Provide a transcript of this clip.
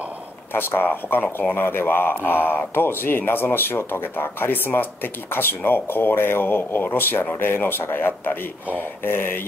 確か他のコーナーでは、当時謎の死を遂げたカリスマ的歌手の降霊をロシアの霊能者がやったり、